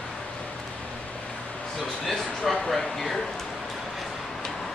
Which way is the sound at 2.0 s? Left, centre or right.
Centre.